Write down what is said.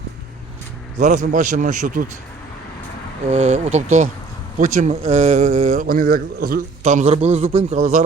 Зараз ми бачимо, що тут, тобто потім вони там зробили зупинку, але зараз.